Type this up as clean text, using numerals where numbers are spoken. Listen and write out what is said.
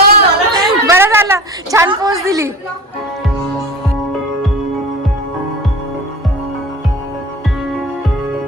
बरं झालं, छान पोच दिली.